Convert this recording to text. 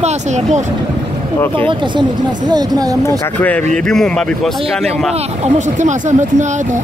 Ba sɛ yɛ dɔɔso. Okay. Ba wɔkɛsɛ na gyina sɛ yɛ gyina yɛ nɔɔso. Kakra bi ebi mu mma because sika ne mma. Ɔmo so tem asɛ mɛtumi ayɛ dɛn.